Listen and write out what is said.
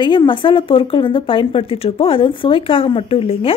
நிறைய மசாலா பொருட்கள் வந்து பயன்படுத்திட்டு இருப்போம். அது வந்து சுவைக்காக மட்டும் இல்லைங்க.